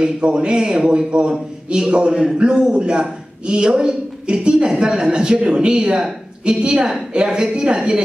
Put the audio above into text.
Y con Evo y con Lula. Y hoy Cristina está en las Naciones Unidas. Cristina, Argentina tiene